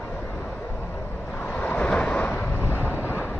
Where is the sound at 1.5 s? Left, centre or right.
Left.